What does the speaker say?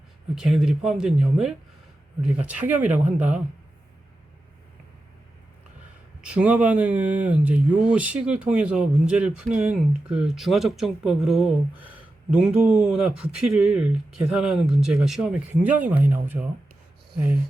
걔네들이 포함된 염을 우리가 착염이라고 한다. 중화 반응은 이제 요 식을 통해서 문제를 푸는 그 중화적정법으로 농도나 부피를 계산하는 문제가 시험에 굉장히 많이 나오죠. 네.